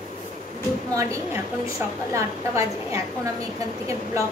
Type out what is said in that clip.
Good morning, এখন সকাল 8টা বাজে। এখন আমি এখান থেকে ব্লগ।